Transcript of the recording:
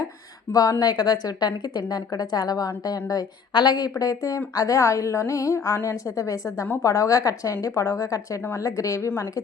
బాగున్నాయి కదా చూడటానికి, తినడానికి కూడా చాలా బాగుంటాయండి. అలాగే ఇప్పుడైతే అదే ఆయిల్లోని ఆనియన్స్ అయితే వేసేద్దాము. పొడవుగా కట్ చేయండి. పొడవుగా కట్ చేయడం వల్ల గ్రేవీ మనకి